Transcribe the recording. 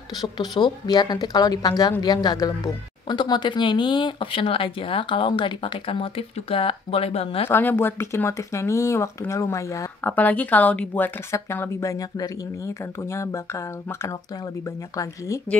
Tusuk-tusuk biar nanti kalau dipanggang dia nggak gelembung. Untuk motifnya ini optional aja, kalau nggak dipakaikan motif juga boleh banget. Soalnya buat bikin motifnya ini waktunya lumayan. Apalagi kalau dibuat resep yang lebih banyak dari ini, tentunya bakal makan waktu yang lebih banyak lagi.